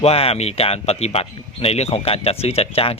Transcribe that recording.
ว่ามีการปฏิบัติในเรื่องของการจัดซื้อจัดจ้าง